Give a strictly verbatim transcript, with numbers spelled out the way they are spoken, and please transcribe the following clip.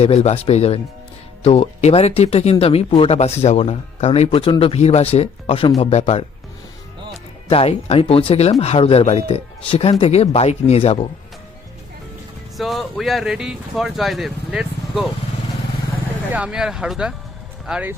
Level বাস পেয়ে যাবেন। তো এবারের ট্রিপটা কিন্তু আমি পুরোটা বাসে যাব না, কারণ এই প্রচণ্ড ভিড় বাসে অসম্ভব ব্যাপার। তাই আমি পৌঁছে গেলাম হারুদার বাড়িতে, সেখান থেকে বাইক নিয়ে যাব। So we are ready for Joydeb, let's go. আমি আর হারুদা আর এই।